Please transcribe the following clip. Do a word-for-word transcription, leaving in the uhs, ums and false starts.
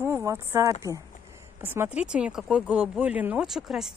В WhatsApp. Посмотрите, у нее какой голубой леночек растет.